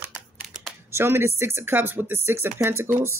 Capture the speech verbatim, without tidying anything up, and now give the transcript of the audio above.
Show me the Six of Cups with the Six of Pentacles.